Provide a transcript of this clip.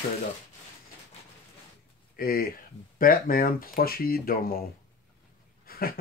Right up. A Batman plushie Domo.